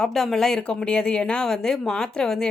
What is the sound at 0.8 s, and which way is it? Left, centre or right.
A woman's voice, centre.